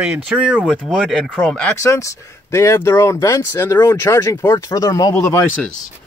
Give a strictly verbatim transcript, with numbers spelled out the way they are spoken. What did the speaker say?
Interior with wood and chrome accents. They have their own vents and their own charging ports for their mobile devices.